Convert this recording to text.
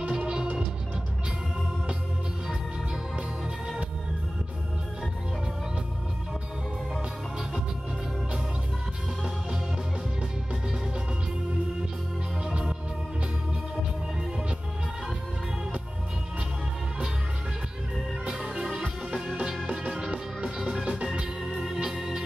(no speech)